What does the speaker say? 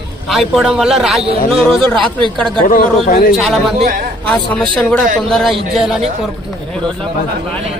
అయిపోవడం వల్ల ఎన్నో రోజులు రాత్రులు ఇక్కడ గడిపిన రోజులు చాలా మంది ఆ సమస్యను కూడా తొందరగా ఇది చేయాలని కోరుకుంటున్నారు.